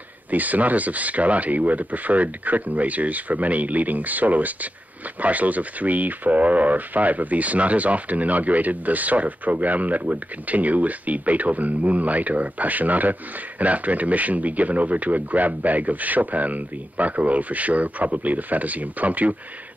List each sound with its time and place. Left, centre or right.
0.3 s speech: right